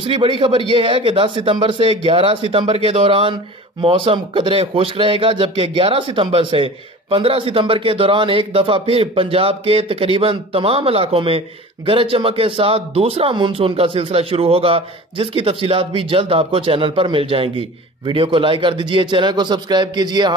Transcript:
दूसरी बड़ी खबर यह है कि 10 सितंबर से 11 सितंबर के दौरान मौसम कदरे खुश्क रहेगा, जबकि 11 सितंबर से 15 सितंबर के दौरान एक दफ़ा फिर पंजाब के तकरीबन तमाम इलाकों में गरज चमक के साथ दूसरा मानसून का सिलसिला शुरू होगा, जिसकी तफसीलात भी जल्द आपको चैनल पर मिल जाएंगी। वीडियो को लाइक कर दीजिए, चैनल को सब्सक्राइब कीजिए।